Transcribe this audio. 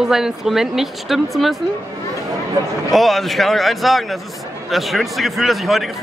Sein Instrument nicht stimmen zu müssen? Oh, also ich kann euch eins sagen, das ist das schönste Gefühl, das ich heute gefühlt